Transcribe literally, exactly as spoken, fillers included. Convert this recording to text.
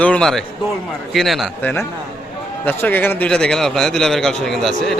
দৌড় মারে, দৌড় মারে, কিনে না, তাই না? দর্শক, এখানে দুইটা দেখলাম আপনাদের দুলাভের কালেকশন কিন্তু আছে।